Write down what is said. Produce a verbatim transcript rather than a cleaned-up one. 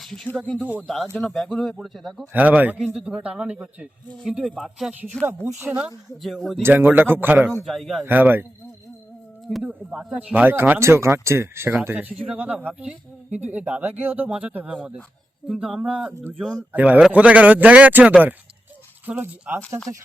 শিশুটা কিন্তু ও দাদার জন্য ব্যাকুল হয়ে পড়েছে, দেখো। হ্যাঁ ভাই। ও কিন্তু ধরে টানাটানি করছে, কিন্তু এই বাচ্চা শিশুটা বুঝছে না যে ওদিকে জঙ্গলটা খুব খারাপ। ভয়ানক জায়গা। হ্যাঁ ভাই। কিন্তু এই বাচ্চা শিশুটা ভাই কাঁদছে, ও কাঁদছে সেখান থেকে। বাচ্চা শিশুটার কথা ভাবছি, কিন্তু এই দাদাকেও তো বাঁচাতে হবে আমাদের। কিন্তু আমরা দুজন এ ভাই, ওরা কোথায় গেল? দেখা যাচ্ছে না তো আর। চলো আস্তে আস্তে।